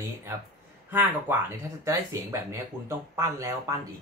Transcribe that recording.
นี้นะครับ5กว่าๆเนี่ยถ้าจะได้เสียงแบบนี้คุณต้องปั้นแล้วปั้นอีก